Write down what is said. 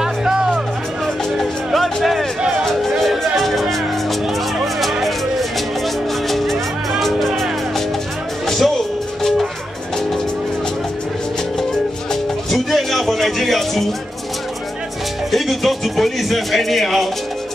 So today now for Nigeria too, if you talk to police anyhow,